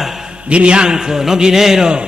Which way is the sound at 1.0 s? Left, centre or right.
Centre.